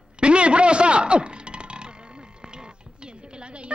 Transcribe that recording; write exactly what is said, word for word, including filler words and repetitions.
పిన్ని ఇప్పుడే వస్తా.